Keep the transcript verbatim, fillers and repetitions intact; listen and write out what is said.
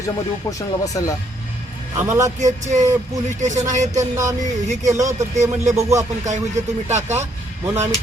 त्याच्यामध्ये उपोषणाला बसायला? आम्हाला केजचे पोलीस स्टेशन आहे, त्यांना आम्ही हे केलं तर ते म्हणले बघू आपण काय होईल ते, तुम्ही टाका म्हणून आम्ही.